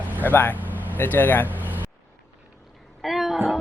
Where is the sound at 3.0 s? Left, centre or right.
Centre.